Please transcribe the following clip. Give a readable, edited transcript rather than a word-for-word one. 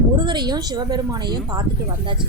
முருகரையும் சிவபெருமானையும் பார்த்துட்டு வந்தாச்சு.